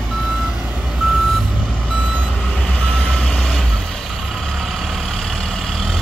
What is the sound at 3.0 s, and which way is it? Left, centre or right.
Vehicle, centre.